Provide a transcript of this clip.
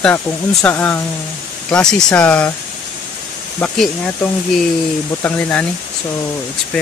Kung unsa ang klase sa baki nga atong gibutang din ani. So.